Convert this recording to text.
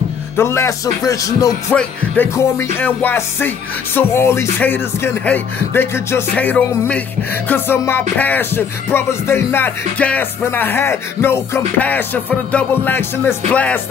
The last original great, they call me NYC. So all these haters can hate, they could just hate on me. Cause of my passion, brothers, they not gasping. I had no compassion for the double action that's blasting.